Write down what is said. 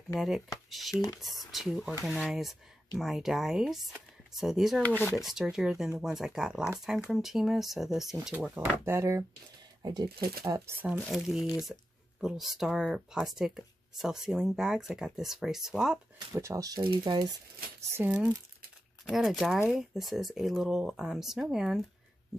Magnetic sheets to organize my dies. So these are a little bit sturdier than the ones I got last time from Temu, so those seem to work a lot better. I did pick up some of these little star plastic self-sealing bags. I got this for a swap, which I'll show you guys soon. I got a die. This is a little snowman.